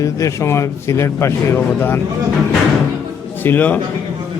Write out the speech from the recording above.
যুদ্ধের সময় সিলেটবাসীর অবদান ছিল।